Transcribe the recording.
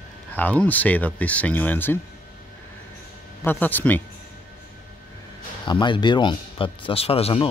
I wouldn't say that this is a new engine, but that's me. I might be wrong, but as far as I know,